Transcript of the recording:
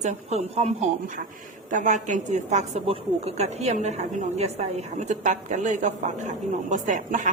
จะเพิ่มความหอมค่ะ แต่ว่าแกงจืดฟักสะบดหูกับกระเทียมเลยค่ะพี่น้องอย่าใส่ค่ะ มันจะตัดกันเลยกับฟักค่ะ พี่น้องบ่แซ่บนะคะ